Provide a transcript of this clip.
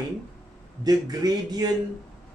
The gradient.